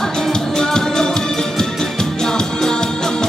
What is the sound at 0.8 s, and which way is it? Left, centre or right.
Music, centre.